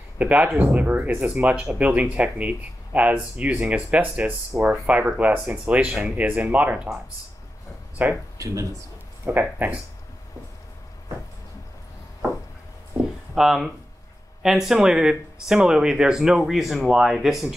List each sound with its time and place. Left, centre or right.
0.2 s speech: centre
8.0 s speech: centre
8.4 s speech: right
9.2 s speech: right
13.3 s speech: centre